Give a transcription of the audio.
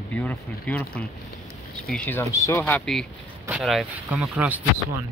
Beautiful, beautiful species. I'm so happy that I've come across this one.